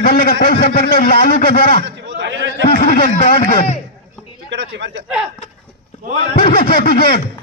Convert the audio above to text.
बल्ले का कोई संपर्क नहीं। लालू के द्वारा तीसरी गेंद डॉट गेंद, फिर से छोटी गेंद।